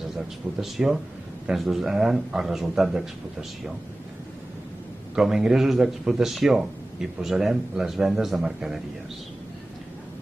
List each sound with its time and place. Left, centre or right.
0.6 s a man's voice: centre
5.1 s a man's voice: centre